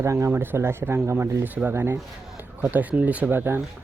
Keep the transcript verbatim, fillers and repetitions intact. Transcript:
রাঙ্গামাটি চলে আসে রাঙ্গামাটি লিচু বাগানে। কত সুন্দর লিচু বাগান।